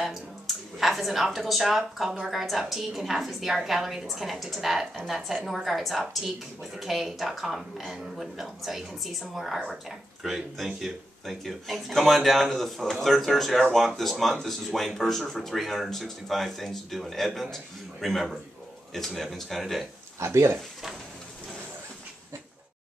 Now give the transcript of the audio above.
Half is an optical shop called Norgard's Optique, and half is the art gallery that's connected to that, and that's at norgardsoptique with a K.com and Woodinville. So you can see some more artwork there. Great, thank you. Thank you. Thanks. Come on down to the third Thursday Art Walk this month. This is Wayne Purser for 365 Things to Do in Edmonds. Remember, it's an Edmonds kind of day. I'll be there.